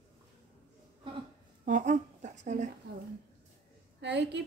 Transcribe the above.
Oh, tak salah. Lah iki.